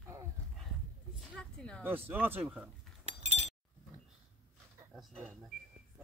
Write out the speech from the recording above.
بس، آقا چای بخرم. دست درد نکنه.